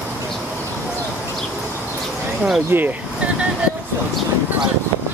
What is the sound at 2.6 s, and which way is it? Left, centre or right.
Speech, right.